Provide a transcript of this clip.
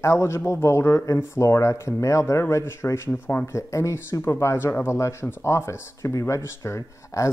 Eligible voter in Florida can mail their registration form to any supervisor of elections office to be registered as